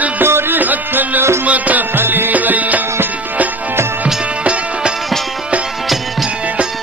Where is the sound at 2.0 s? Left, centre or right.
Right.